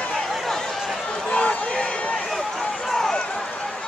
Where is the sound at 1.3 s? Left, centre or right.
Left.